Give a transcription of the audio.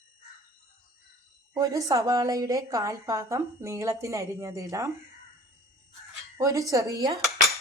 ഒരു സവാളയുടെ കാൽഭാഗം നീളത്തിനരിഞ്ഞതിടാം. ഒരു ചെറിയ